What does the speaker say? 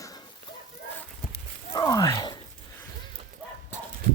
Ой.